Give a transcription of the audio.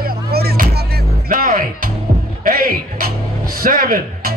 9, 8, 7.